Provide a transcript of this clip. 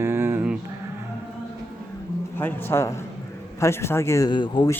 84개의 호기심.